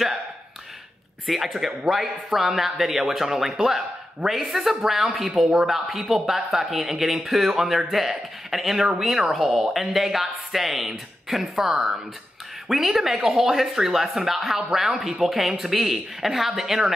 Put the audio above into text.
See, I took it right from that video, which I'm gonna link below. Races of brown people were about people butt fucking and getting poo on their dick and in their wiener hole, and they got stained. Confirmed. We need to make a whole history lesson about how brown people came to be and have the internet.